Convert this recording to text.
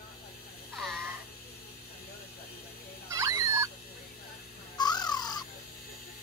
Not like kind of a closed off. I noticed that you like not closed off person.